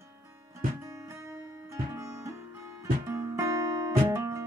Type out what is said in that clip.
(no speech)